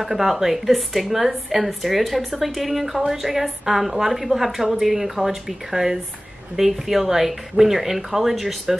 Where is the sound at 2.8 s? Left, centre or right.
Centre.